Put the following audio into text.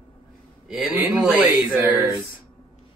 In Blazers.